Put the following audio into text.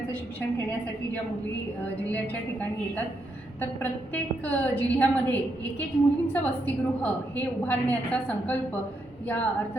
शिक्षण घेण्यासाठी ज्या मुली जिल्ह्याच्या ठिकाणी येतात, तर प्रत्येक जिल्ह्यामध्ये एक एक मुलींचं वसतिगृह हे उभारण्याचा संकल्प या अर्थ.